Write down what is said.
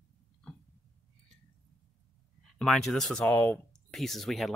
And mind you, this was all pieces we had